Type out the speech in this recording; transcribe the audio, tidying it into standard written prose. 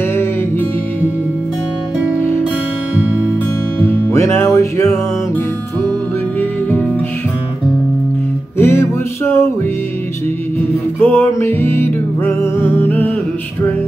When I was young and foolish, it was so easy for me to run astray.